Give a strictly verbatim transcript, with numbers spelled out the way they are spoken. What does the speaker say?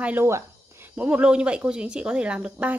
Hai lô ạ. Mỗi một lô như vậy cô chú anh chị có thể làm được ba.